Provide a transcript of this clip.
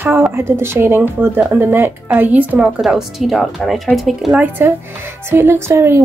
How I did the shading for the underneck, I used a marker that was too dark and I tried to make it lighter so it looks very